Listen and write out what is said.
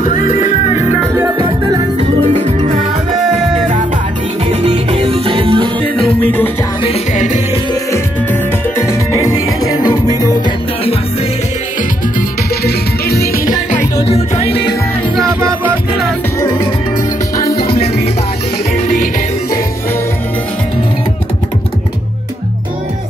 In the line, grab your bottle and spoon. It's a party in the engine room. We go jam it steady. In the engine room, we go get on massive. In the meantime, why don't you join the line? Grab a bottle and spoon. And come let we party in the engine room.